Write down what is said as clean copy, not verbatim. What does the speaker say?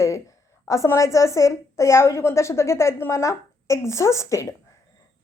असं म्हणायचं असेल तर याऐवजी कोणता शब्द घेता येतो तुम्हाला? एक्झॉस्टेड.